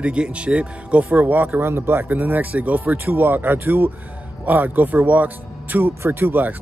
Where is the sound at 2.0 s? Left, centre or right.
Right.